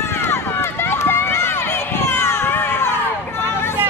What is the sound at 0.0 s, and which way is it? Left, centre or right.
Run, left.